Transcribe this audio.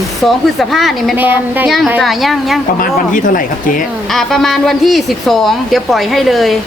2 พฤษภานี่แม่นบ่ แม่นได้ ย่างจ้าย่างย่าง ประมาณวันที่เท่าไหร่ครับเจ๊ ประมาณวันที่ 12 เดี๋ยวปล่อยให้เลย